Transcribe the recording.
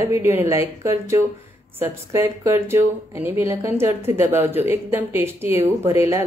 વિડીયોને લાઇક કરજો, સબસ્ક્રાઈબ કરજો અને બેલ આઇકન જરૂરથી દબાવજો. એકદમ ટેસ્ટી એવું ભરેલા.